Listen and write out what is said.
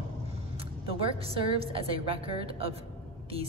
The work serves as a record of the